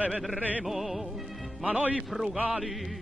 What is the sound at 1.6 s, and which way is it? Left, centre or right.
Speech, right.